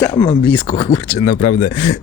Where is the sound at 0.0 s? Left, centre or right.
Centre.